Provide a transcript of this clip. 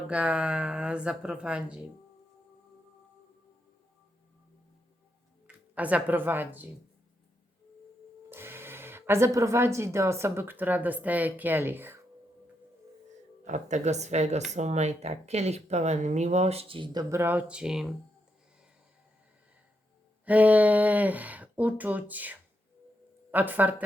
Droga zaprowadzi? A zaprowadzi. A zaprowadzi do osoby, która dostaje kielich od tego swojego soulmate'a. Kielich pełen miłości, dobroci, uczuć, otwartego.